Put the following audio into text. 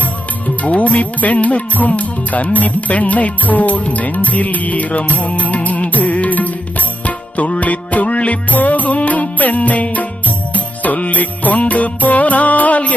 பூமி பெண்ணுக்கும் கன்னி பெண்ணை போல் நெஞ்சில் ஈரம் உண்டு. துள்ளி துள்ளி போகும் பெண்ணே சொல்லிக் கொண்டு போனால்.